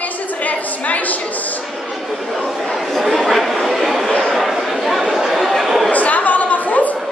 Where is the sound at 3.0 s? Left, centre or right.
Centre.